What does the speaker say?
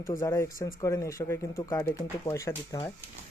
কিন্তু যারা এক্সচেঞ্জ করেন এসবে কিন্তু কার্ডে কিন্তু পয়সা দিতে হয়।